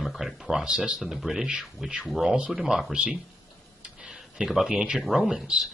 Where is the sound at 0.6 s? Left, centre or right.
Right.